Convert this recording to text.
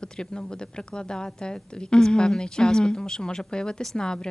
Потрібно буде прикладати в якийсь певний час, тому що може появитись набряк.